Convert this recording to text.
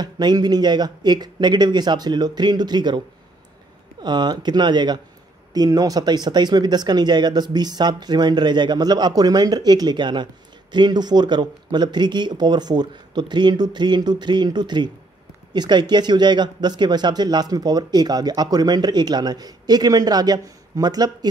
9 भी नहीं जाएगा, एक नेगेटिव के हिसाब से ले लो, 3 इंटू 3 करो, कितना आ जाएगा, 3 9 27, 27 में भी 10 का नहीं जाएगा, 10 20 7 रिमाइंडर रह जाएगा। मतलब आपको रिमाइंडर एक लेके आना है। 3 इंटू 4 करो, मतलब 3 की पावर 4, तो 3 into 3 into 3 into 3, इसका 81 हो जाएगा। 10 के हिसाब से लास्ट में पावर 1 आ गया, आपको रिमाइंडर 1 लाना है, एक रिमाइंडर आ गया, मतलब।